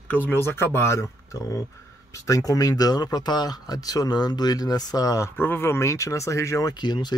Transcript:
Porque os meus acabaram. Então, preciso estar encomendando para estar adicionando ele nessa, provavelmente nessa região aqui. Não sei.